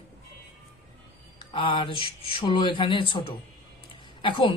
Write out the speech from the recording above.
আর 16 এখানে ছোট। এখন।